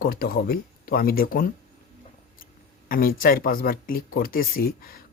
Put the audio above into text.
করতে হবে। তো আমি দেখুন, আমি 4-5 বার ক্লিক করতেছি।